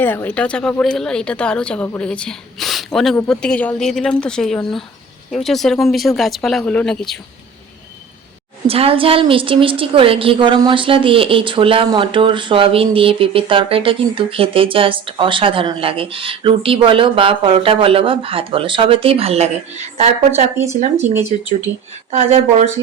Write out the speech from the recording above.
দেখো এটাও চাপা পড়ে গেল, আর এটা তো আরও চাপা পড়ে গেছে। অনেক উপর থেকে জল দিয়ে দিলাম তো সেই জন্য। এবছর সেরকম বিশেষ গাছপালা হলো না কিছু। ঝাল ঝাল মিষ্টি মিষ্টি করে ঘি গরম মশলা দিয়ে এই ছোলা মটর সয়াবিন দিয়ে পেঁপের তরকারিটা কিন্তু খেতে জাস্ট অসাধারণ লাগে। রুটি বলো বা পরোটা বলো বা ভাত বলো, সবেতেই ভাল লাগে। তারপর চাপিয়েছিলাম ঝিঙে চুটচুটি। তো আজ আর বড়।